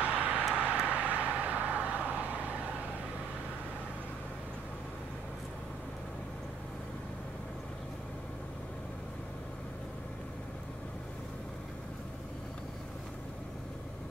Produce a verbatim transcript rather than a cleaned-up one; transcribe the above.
(no speech)